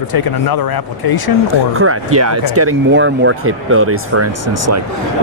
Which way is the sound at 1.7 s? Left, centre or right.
Right.